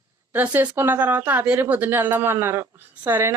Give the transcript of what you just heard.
Dress వేసుకున్న తర్వాత అదే రేపు పొద్దున్నే వెళ్దాం అన్నారు. సరే.